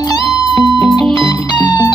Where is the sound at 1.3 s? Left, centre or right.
Left.